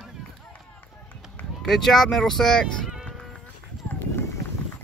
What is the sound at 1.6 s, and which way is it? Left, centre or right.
Speech, centre.